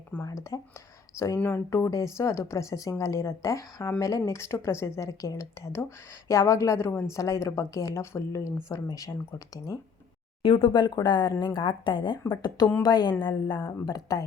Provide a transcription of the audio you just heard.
ಮಾಡಿದೆ. ಸೊ ಇನ್ನೊಂದು 2 ಡೇಸು ಅದು ಪ್ರೊಸೆಸಿಂಗಲ್ಲಿರುತ್ತೆ. ಆಮೇಲೆ ನೆಕ್ಸ್ಟು ಪ್ರೊಸೀಜರ್ ಕೇಳುತ್ತೆ ಅದು. ಯಾವಾಗಲಾದರೂ ಒಂದು ಸಲ ಇದ್ರ ಬಗ್ಗೆ ಎಲ್ಲ ಫುಲ್ಲು ಇನ್ಫಾರ್ಮೇಷನ್ ಕೊಡ್ತೀನಿ. ಯೂಟ್ಯೂಬಲ್ಲಿ ಕೂಡ ಅರ್ನಿಂಗ್ ಆಗ್ತಾಯಿದೆ, ಬಟ್ ತುಂಬ ಏನೆಲ್ಲ ಬರ್ತಾ.